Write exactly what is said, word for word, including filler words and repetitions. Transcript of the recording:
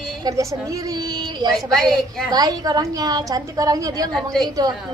Kerja sendiri, ya seperti Baik-baik, ya. Baik orangnya, cantik orangnya, dia ngomong Cantik. Gitu.